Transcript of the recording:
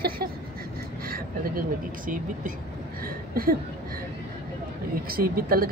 Talagang nag-exhibit eh. Nag-exhibit talaga.